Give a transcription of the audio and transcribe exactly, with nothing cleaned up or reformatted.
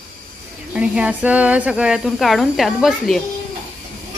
आणि हे असं सगळं यातून काढून त्यात बसली आहे.